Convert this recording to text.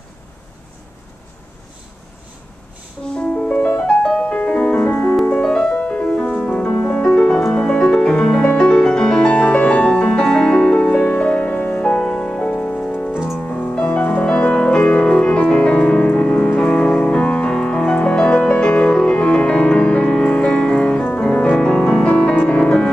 (no speech)